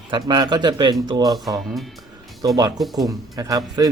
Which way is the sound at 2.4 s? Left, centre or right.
Centre.